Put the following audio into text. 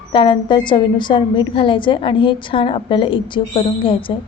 त्यानंतर चवीनुसार मीठ घालायचं आहे आणि हे छान आपल्याला एकजीव करून घ्यायचं आहे.